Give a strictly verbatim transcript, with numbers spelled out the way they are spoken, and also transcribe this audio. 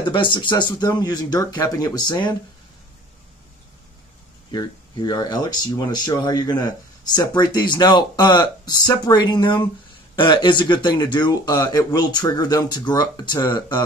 The best success with them using dirt, capping it with sand. Here, here you are, Alex. You wanna show how you're gonna separate these? Now, uh, separating them uh, is a good thing to do. Uh, it will trigger them to grow, to uh,